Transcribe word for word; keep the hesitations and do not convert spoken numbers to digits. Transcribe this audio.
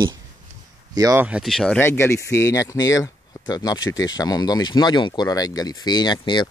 Ja, hát is a reggeli fényeknél, hát a napsütésre mondom, és nagyon kora reggeli fényeknél.